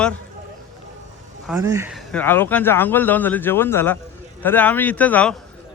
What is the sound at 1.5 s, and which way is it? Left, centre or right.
Speech, centre.